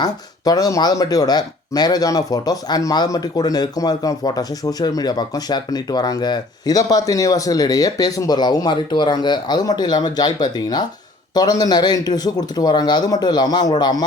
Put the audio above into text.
தொடர்ந்து மாதம்பட்டியோட மேரேஜ் ஆன photos and Madhampatti கூட நெருக்கமாக இருக்கிற ஃபோட்டோஸை சோஷியல் மீடியா பக்கம் ஷேர் பண்ணிட்டு வராங்க. இதை பார்த்து இணையவாசிகளிடையே பேசும் பொருளாகவும் மாறிட்டு வராங்க. அது மட்டும் இல்லாமல் ஜாய் பார்த்தீங்கன்னா தொடர்ந்து நிறைய இன்டர்வியூஸும் கொடுத்துட்டு வராங்க. அது மட்டும் இல்லாமல் அவங்களோட அம்மா.